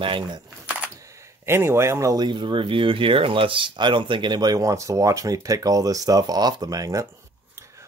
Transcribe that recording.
Magnet. Anyway, I'm going to leave the review here unless I don't think anybody wants to watch me pick all this stuff off the magnet.